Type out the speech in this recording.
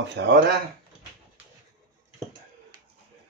Entonces ahora.